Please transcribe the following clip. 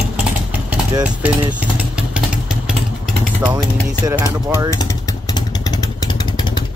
Just finished installing the new set of handlebars.